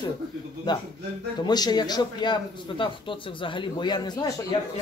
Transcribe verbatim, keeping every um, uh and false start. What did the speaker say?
Да. Тому що якщо б я спитав, хто це взагалі, бо я не знаю, я,